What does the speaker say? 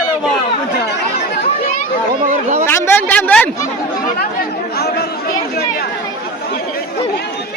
টান দেন, টান দেন।